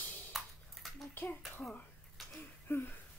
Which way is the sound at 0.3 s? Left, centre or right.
Centre.